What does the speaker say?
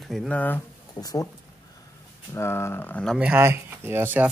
Đến của phút là 52 thì xe.